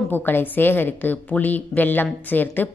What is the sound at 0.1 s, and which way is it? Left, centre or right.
A woman's voice, left.